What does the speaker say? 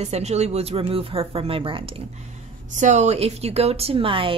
Essentially was remove her from my branding. So if you go to my